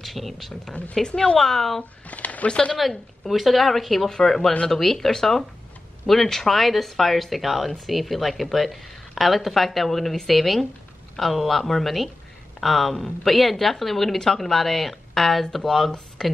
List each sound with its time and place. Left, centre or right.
0.0 s a woman's voice: centre
0.9 s speech: centre
2.0 s speech: left
2.5 s speech: left
2.8 s a woman's voice: centre